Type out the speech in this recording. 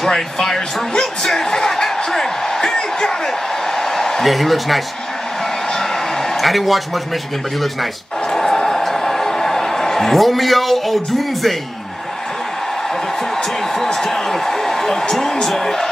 Right, fires for Wilson for the hat trick. He got it. Yeah, he looks nice. I didn't watch much Michigan, but he looks nice. Romeo Odunze. Of the 13, first down, Odunze.